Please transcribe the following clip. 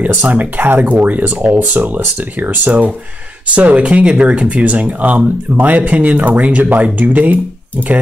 Assignment category is also listed here. So it can get very confusing. My opinion, arrange it by due date. Okay.